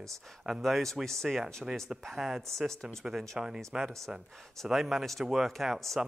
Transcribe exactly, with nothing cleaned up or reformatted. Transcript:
And those we see actually as the paired systems within Chinese medicine. So they managed to work out some